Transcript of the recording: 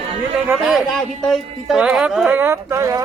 นิดนึงครับพี่ ได้พี่เต้ยพี่เต้ย สวยครับสวยครับได้ครับ